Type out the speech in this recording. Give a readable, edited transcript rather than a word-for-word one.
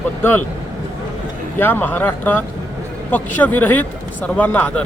बद्दल या महाराष्ट्रात पक्षविरहित सर्वांना आदर.